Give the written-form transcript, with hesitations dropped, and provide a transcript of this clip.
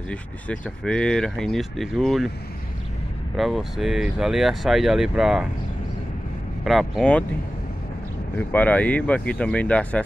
De sexta-feira, início de julho, para vocês. Ali é a saída ali para ponte Rio Paraíba. Aqui também dá acesso.